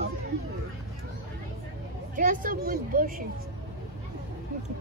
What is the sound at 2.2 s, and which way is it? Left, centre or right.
A child's voice, right.